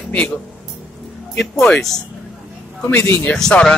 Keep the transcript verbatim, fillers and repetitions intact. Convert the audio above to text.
Comigo. E depois, comidinha, restaurante.